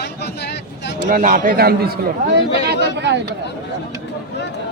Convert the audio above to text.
ওনা নাটে দাম দিছিল।